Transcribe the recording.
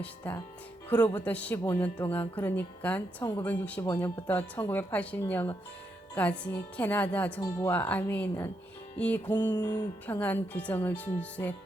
것이다. 그로부터 15년 동안, 그러니까 1965년부터 1980년까지 캐나다 정부와 암웨이는 이 공평한 규정을 준수했다.